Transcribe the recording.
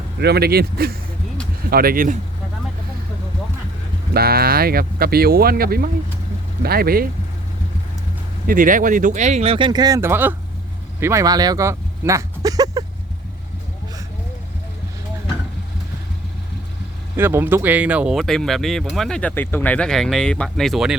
เรือไม่ได้กิน เอาได้กิน แต่ถ้าไม่จะพุ่งไปถูกนะ ได้ครับกับพี่อ้วนกับพี่ไม่ได้พี่ นี่ทีแรกว่าที่ทุกเองแล้วแค่นๆแต่ว่าเออ พี่ไม่มาแล้วก็นะ นี่ถ้าผมทุกเองนะโอ้โหเต็มแบบนี้ ผมว่าน่าจะติดตรงไหนสักแห่งในสวนนี่.